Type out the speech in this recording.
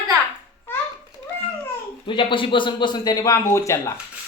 तुझ्यापाशी बसून बसून त्याने बांबू उचलला.